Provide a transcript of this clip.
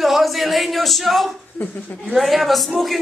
The Jose Leño Show. You ready to have a smoking